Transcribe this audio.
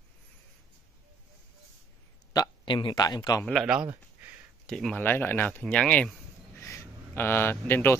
Đó, em hiện tại em còn mấy loại đó thôi. Chị mà lấy loại nào thì nhắn em. Dendro.